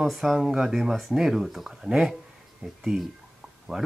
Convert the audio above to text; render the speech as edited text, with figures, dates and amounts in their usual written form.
の3が出ますね、ルートからね。t 割る。